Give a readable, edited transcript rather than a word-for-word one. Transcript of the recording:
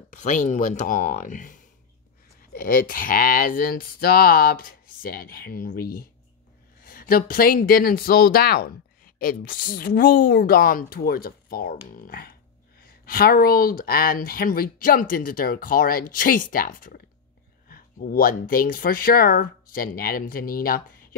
The plane went on. "It hasn't stopped," said Henry. The plane didn't slow down. It roared on towards a farm. Harold and Henry jumped into their car and chased after it. "One thing's for sure," said Adam to Nina.